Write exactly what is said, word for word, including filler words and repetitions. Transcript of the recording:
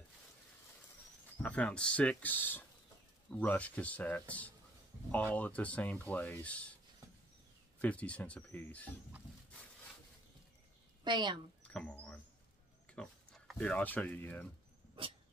I found six Rush cassettes, all at the same place, fifty cents a piece. Bam. Come on. Come. Here, I'll show you again.